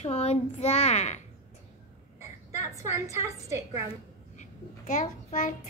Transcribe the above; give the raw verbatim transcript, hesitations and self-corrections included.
Try that. That's fantastic, Grandma. That's fantastic.